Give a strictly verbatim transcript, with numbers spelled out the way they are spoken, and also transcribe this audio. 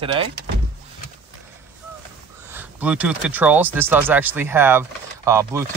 Today. Bluetooth controls. This does actually have uh, Bluetooth.